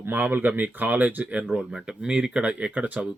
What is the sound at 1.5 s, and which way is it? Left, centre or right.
Speech, centre.